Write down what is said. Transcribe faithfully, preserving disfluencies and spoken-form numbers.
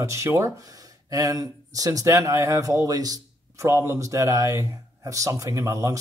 Not sure. And since then I have always problems that I have something in my lungs.